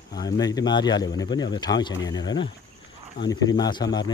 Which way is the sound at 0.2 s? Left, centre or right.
Centre.